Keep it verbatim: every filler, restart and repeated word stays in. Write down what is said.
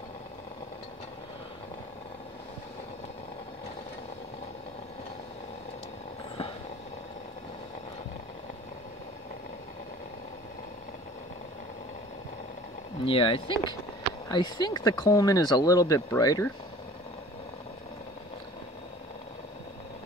Yeah, I think I think the Coleman is a little bit brighter.